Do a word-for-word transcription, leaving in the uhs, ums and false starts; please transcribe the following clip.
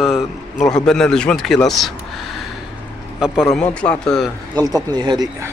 نروحو بالنا ل joint culasse. Apparemment طلعت غلطتني هذه.